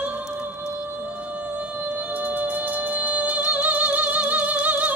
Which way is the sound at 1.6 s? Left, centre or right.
Right.